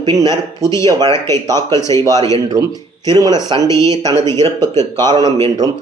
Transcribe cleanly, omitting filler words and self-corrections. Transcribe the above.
பின்னர் புதிய வழக்கை தாக்கல் செய்வார் என்றும் திருமண சண்டையே தனது இறப்புக்கு காரணம் என்றும்.